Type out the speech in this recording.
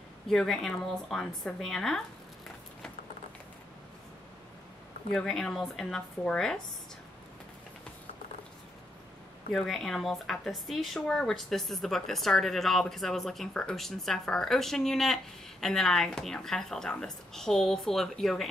Yoga Animals on Savannah, Yoga Animals in the Forest, Yoga Animals at the Seashore, which this is the book that started it all because I was looking for ocean stuff for our ocean unit. And then I, you know, kind of fell down this hole full of yoga.